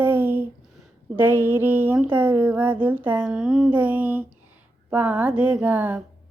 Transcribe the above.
தைரியம் தருவதில் தந்தை, பாதுகாப்பு.